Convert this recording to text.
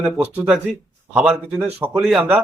প্রস্তুত আছি, ভাবার কিছু নেই, সকলেই আমরা।